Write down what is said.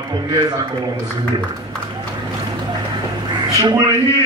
Pongeza kwa uamuzi huo. Shughuli hii.